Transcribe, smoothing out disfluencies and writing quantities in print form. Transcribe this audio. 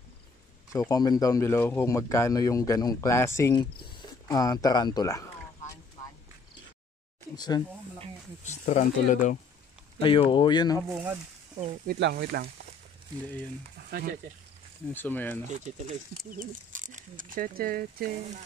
So comment down below kung magkano yung ganong klaseng tarantula. Saan? Tarantula daw. Ay, oo, yan oh. Kabungad. Oh, wait lang, wait lang. Hindi, ayan. Che, che. Yung sumaya na. Che, che tuloy. Che, che, che.